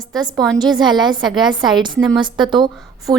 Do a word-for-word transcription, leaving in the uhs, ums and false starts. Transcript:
मस्त स्पॉन्जी झाला आहे, सगळ्या साईड्सने मस्त तो फुल.